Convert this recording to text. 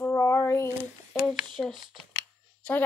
Ferrari. It's like.